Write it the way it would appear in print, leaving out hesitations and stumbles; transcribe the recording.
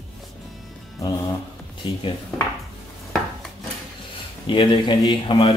ठीक है, ये देखें जी हमारी।